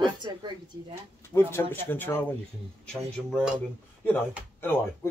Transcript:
I have to agree with you there. With temperature control, and you can change them round, and you know. Anyway, we're